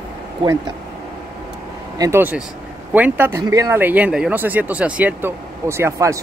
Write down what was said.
Cuenta. Entonces, cuenta también la leyenda. Yo no sé si esto sea cierto o sea falso.